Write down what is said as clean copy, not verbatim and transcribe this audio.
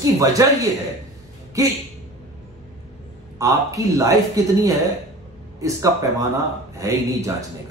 की वजह यह है कि आपकी लाइफ कितनी है इसका पैमाना है ही नहीं जांचने का।